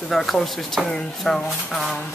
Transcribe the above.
Is our closest team, so.